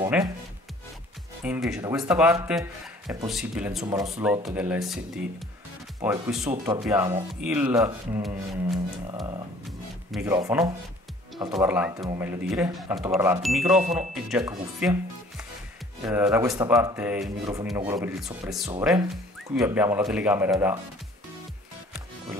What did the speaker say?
E invece da questa parte è possibile, insomma, lo slot della SD. Poi qui sotto abbiamo il microfono, altoparlante, o meglio dire, altoparlante, microfono e jack cuffie. Da questa parte il microfonino, quello per il soppressore. Qui abbiamo la telecamera da quella.